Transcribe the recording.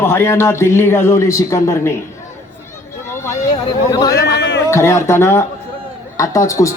हरियाणा, दिल्ली गाजवली सिकंदरने. खऱ्या अर्थानं आताच कुस्ती.